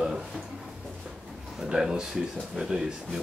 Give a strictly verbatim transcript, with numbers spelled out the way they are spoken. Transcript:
A diagnosis, uh, whether it's.